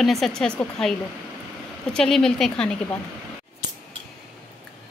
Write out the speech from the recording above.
करने से अच्छा इसको खा ही लो। तो चलिए मिलते हैं खाने के बाद।